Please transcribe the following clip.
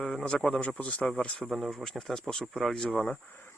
No zakładam, że pozostałe warstwy będą już właśnie w ten sposób realizowane.